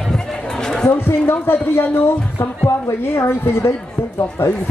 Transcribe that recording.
Donc c'est une danse d'Adriano, comme quoi, vous voyez, hein, il fait des belles, belles danses.